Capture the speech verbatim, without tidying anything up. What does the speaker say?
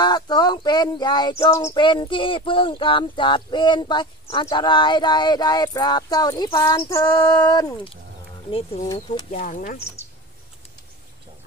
สงฆ์เป็นใหญ่จงเป็นที่พึ่งกำจัดเวรไปอันตรายใดๆปราบเจ้านิพพานเทิน นี่ถึงทุกอย่างนะ